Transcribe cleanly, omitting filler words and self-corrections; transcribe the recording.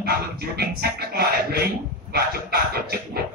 Ta lưu trữ danh sách các loại đại lý và chúng ta tổ chức một.